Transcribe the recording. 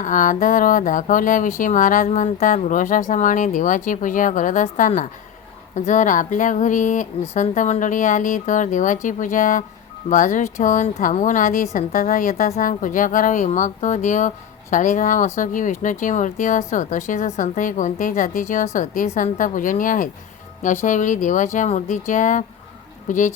आदर दाखवल्याविषयी महाराज म्हणतात, गृहस्थाश्रमाने देवाची पूजा करत असताना जर आपल्या घरी संत मंडळी आली तर देवाची पूजा बाजूस ठेवून थांबून आधी संतांचा यथासांग पूजा करावी. मग तो देव शाळीग्राम असो की विष्णूची मूर्ती असो, तसेच संतही कोणत्याही जातीचे असो, ते संत पूजनीय आहेत. अशा वेळी देवाच्या मूर्तीच्या पूजेच्या.